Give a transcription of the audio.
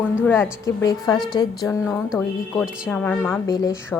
বন্ধুরা, আজকে ব্রেকফাস্টের জন্য তৈরি করছে আমার মা বেলের।